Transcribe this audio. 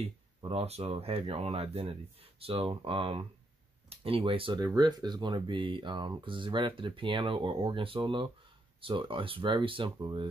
But also have your own identity. So anyway, so the riff is going to be, because it's right after the piano or organ solo, so it's very simple.